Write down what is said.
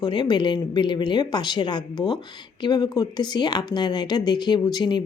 করে বেলে বেলে বেলে পাশে রাখবো। কীভাবে করতেছি আপনারা এটা দেখে বুঝে নিবেন।